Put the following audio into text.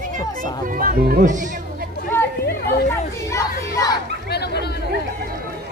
Sama. Lurus.